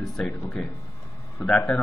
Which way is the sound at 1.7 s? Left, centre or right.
Centre.